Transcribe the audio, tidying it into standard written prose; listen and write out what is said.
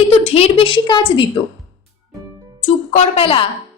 তো ঢের বেশি কাজ দিত। চুপ কর বেলা।